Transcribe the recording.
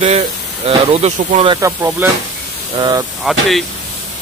রোদে শুকোনোর একটা প্রবলেম আছেই।